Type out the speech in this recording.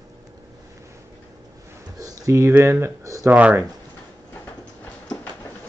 Steven Staring.